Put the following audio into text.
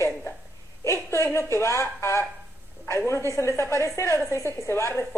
Esto es lo que va a, algunos dicen desaparecer, ahora se dice que se va a reformar.